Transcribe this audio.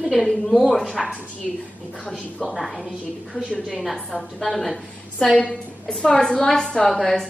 Are going to be more attracted to you because you've got that energy, because you're doing that self-development. So as far as lifestyle goes,